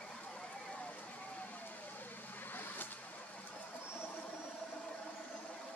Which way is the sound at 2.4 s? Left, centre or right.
Left.